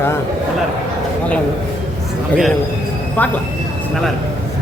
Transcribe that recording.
நல்லா இருக்கு. பார்க்கலாம். பார்க்கலாம், நல்லா இருக்கு.